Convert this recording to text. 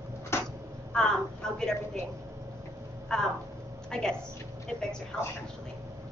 How good everything, I guess, affects your health actually.